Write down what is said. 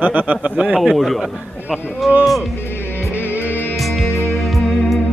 Abo možná. Рахмет.